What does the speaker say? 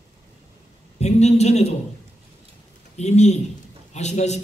100년 전에도 이미 아시다시피.